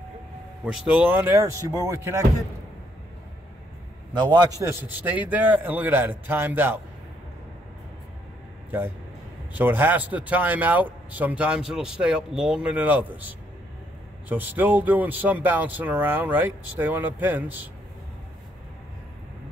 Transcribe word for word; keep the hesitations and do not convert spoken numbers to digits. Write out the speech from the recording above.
We're still on there. See where we're connected? Now watch this. It stayed there, and look at that. It timed out. Okay. So it has to time out. Sometimes it'll stay up longer than others. So still doing some bouncing around, right? Stay on the pins.